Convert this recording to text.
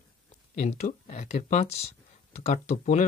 Into 1-এর 5, তো কাটতো 15।